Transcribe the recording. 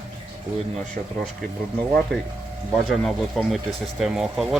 Видно, що трошки бруднуватий. Бажано би помити систему охолодження.